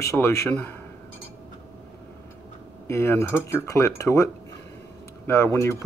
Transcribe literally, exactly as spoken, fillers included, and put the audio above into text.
Solution and hook your clip to it. Now when you put